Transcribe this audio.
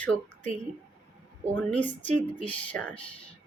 শক্তি ও নিশ্চিত বিশ্বাস।